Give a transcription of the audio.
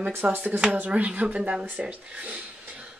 I'm exhausted because I was running up and down the stairs.